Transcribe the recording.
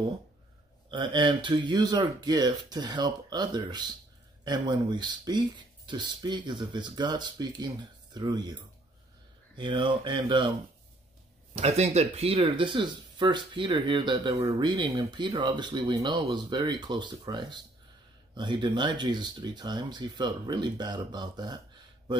And to use our gift to help others. And when we speak, to speak as if it's God speaking through you. You know, and I think that Peter, this is First Peter here that we're reading, and Peter, obviously we know, was very close to Christ. He denied Jesus 3 times. He felt really bad about that. But